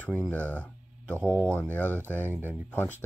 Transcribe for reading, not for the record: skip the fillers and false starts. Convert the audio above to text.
the hole and the other thing. Then you punch